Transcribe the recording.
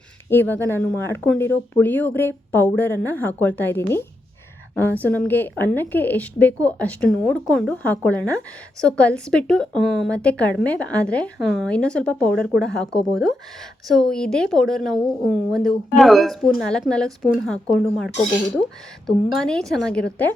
ಇವಾಗ ನಾನು ಮಾಡ್ಕೊಂಡಿರೋ ಪುಳಿಯೋಗರೆ ಪೌಡರನ್ನು ಹಾಕ್ಕೊಳ್ತಾ ಇದ್ದೀನಿ. ಸೊ ನಮಗೆ ಅನ್ನಕ್ಕೆ ಎಷ್ಟು ಬೇಕೋ ಅಷ್ಟು ನೋಡಿಕೊಂಡು ಹಾಕ್ಕೊಳ್ಳೋಣ. ಸೊ ಕಲಿಸ್ಬಿಟ್ಟು ಮತ್ತು ಕಡಿಮೆ ಆದರೆ ಇನ್ನೂ ಸ್ವಲ್ಪ ಪೌಡರ್ ಕೂಡ ಹಾಕ್ಕೋಬೋದು. ಸೊ ಇದೇ ಪೌಡರ್ ನಾವು ಒಂದು 3 ಸ್ಪೂನ್, 4 4 ಸ್ಪೂನ್ ಹಾಕ್ಕೊಂಡು ಮಾಡ್ಕೋಬಹುದು. ತುಂಬಾ ಚೆನ್ನಾಗಿರುತ್ತೆ.